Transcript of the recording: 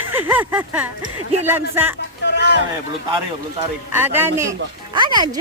Hilang sa Ay, voluntary, voluntary. Agani. Ana.